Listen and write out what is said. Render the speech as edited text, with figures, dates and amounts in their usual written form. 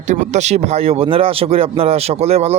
চাকরি প্রত্যাশী ভাই ও বোনেরা, আশা করি আপনারা সকলে ভালো।